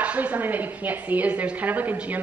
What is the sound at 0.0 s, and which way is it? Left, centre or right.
A woman's voice, right.